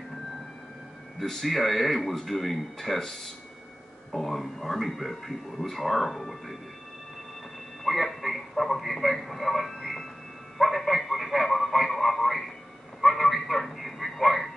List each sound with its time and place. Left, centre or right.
1.2 s speech: centre
4.1 s speech: centre
7.8 s radio: centre
10.6 s a sound: centre